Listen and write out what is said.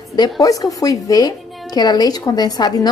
Depois que eu fui ver que era leite condensado e não